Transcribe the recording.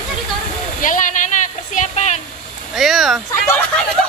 Yalah anak-anak persiapan. Ayo. Satu lagi.